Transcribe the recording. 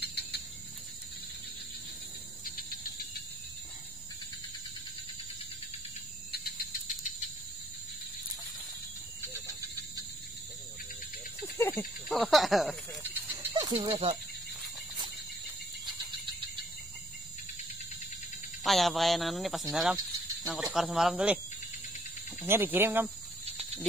Payah pakai nang ini pas benar kam. Nang kutukar semalam tuh lih. Ini dikirim kam.